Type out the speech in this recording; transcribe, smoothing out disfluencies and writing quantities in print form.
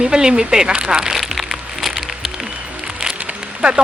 นี่เป็น limited นะคะ แต่ตรง